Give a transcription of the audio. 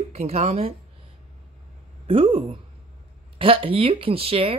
You can comment. Ooh. You can share.